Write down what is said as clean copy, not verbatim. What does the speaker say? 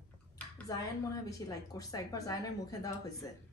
জায়ান মনে হয় বেশি লাইক করছে, একবার জায়ানের মুখে দেওয়া হয়েছে।